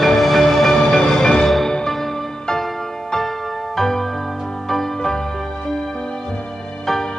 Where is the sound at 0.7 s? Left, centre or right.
Centre.